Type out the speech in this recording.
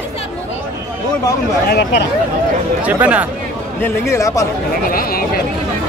Movie బాగుంది. చెప్పానా? నేను లింగి లేపాలి.